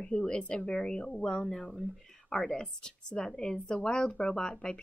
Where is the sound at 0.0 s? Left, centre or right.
Left.